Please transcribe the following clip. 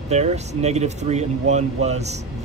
There, -3 and 1 was